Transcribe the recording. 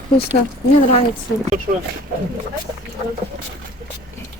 Вкусно. Мне нравится. Большое.